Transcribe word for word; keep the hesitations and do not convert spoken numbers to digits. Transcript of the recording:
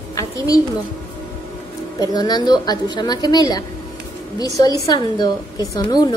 A ti mismo, perdonando a tu llama gemela, visualizando que son uno.